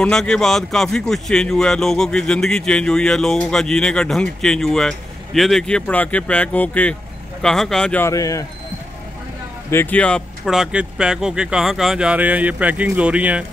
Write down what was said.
Corona के बाद काफ़ी कुछ चेंज हुआ है, लोगों की ज़िंदगी चेंज हुई है, लोगों का जीने का ढंग चेंज हुआ है। ये देखिए पटाखे पैक होके कहाँ कहाँ जा रहे हैं। देखिए आप पटाखे पैक होके कहाँ कहाँ जा रहे हैं, ये पैकिंग हो रही हैं।